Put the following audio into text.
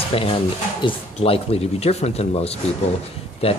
Span is likely to be different than most people, that.